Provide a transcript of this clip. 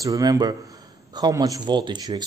Remember how much voltage you